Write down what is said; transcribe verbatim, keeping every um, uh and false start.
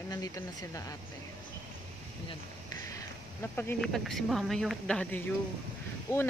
Nandito na sila ate. Ayan. Napaginipan ko si Mama Yu at Daddy Yu. Una,